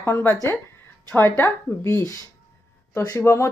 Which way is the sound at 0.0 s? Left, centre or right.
Left.